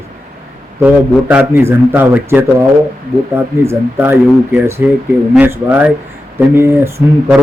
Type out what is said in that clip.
તો બોટાદની જનતા વચ્ચે તો આવો. બોટાદની જનતા એવું કહે છે કે ઉમેશભાઈ, તમે શું કરો?